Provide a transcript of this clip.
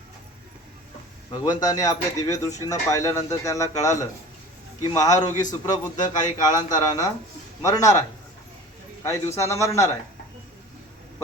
भगवंतांनी आपल्या दिव्य दृष्टीनं पाहिल्यानंतर त्यांना कळालं की महारोगी सुप्रबुद्ध काही काळांतरानं मरणार आहे, काही दिवसांना मरणार आहे.